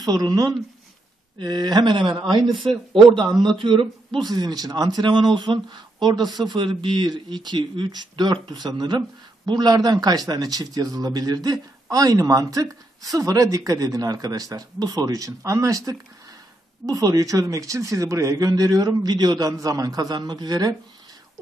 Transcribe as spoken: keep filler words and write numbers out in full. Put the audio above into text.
Sorunun e, hemen hemen aynısı. Orada anlatıyorum. Bu sizin için antrenman olsun. Orada sıfır, bir, iki, üç, dörttü sanırım. Buralardan kaç tane çift yazılabilirdi? Aynı mantık. Sıfıra dikkat edin arkadaşlar. Bu soru için anlaştık. Bu soruyu çözmek için sizi buraya gönderiyorum. Videodan zaman kazanmak üzere.